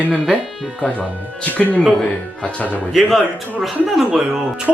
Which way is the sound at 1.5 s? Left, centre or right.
Left.